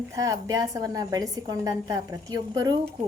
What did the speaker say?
ಅಭ್ಯಾಸವನ್ನು ಬೆಳೆಸಿಕೊಂಡಂಥ ಪ್ರತಿಯೊಬ್ಬರೂ ಕೂಡ.